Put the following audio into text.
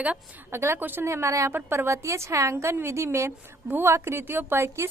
अगला क्वेश्चन है हमारा यहाँ पर, पर्वतीय छायांकन विधि में भू आकृतियों पर किस